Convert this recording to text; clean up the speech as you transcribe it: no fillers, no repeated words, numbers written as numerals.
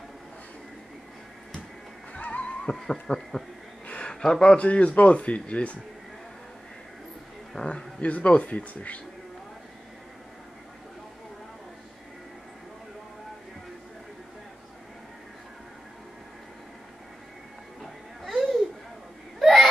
How about you use both feet, Jason? Huh? Use both feet, sirs.